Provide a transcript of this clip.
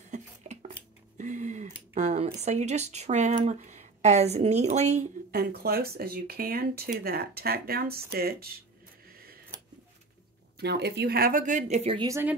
So you just trim as neatly and close as you can to that tack down stitch. Now, if you have a good, if you're using a